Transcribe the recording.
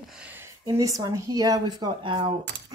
In this one here, we've got our